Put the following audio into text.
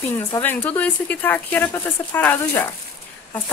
Tá vendo? Tudo isso que tá aqui era pra eu ter separado já. As